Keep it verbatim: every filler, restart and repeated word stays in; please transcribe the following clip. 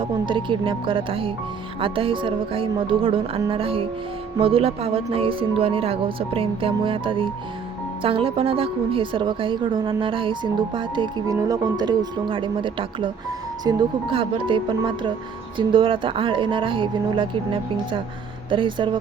कोणतरी किडनॅप करत आहे. आता हे सर्व काही मधू घडवून आणणार आहे. मधूला पावत नाही सिंधू आणि राघवचं प्रेम, त्यामुळे आता ती चांगलापणा दाखवून हे सर्व काही घडवून आणणार आहे. सिंधू पाहते की विनूला कोणतरी उचलून गाडीमध्ये टाकलं. सिंधू खूप घाबरते, पण मात्र सिंधूवर आता आळ येणार आहे विनूला किडनॅपिंगचा. तर हे सर्व.